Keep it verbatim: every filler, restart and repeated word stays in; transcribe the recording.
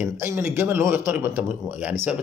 ايمن الجمل اللي هو يختار، يبقى انت يعني ثابت.